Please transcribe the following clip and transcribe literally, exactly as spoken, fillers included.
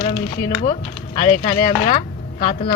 আমরা মিশিয়ে নেবো। আর এখানে আমরা কাতলা।